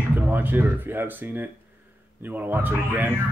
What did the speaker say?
You can watch it, or if you have seen it, you want to watch it again.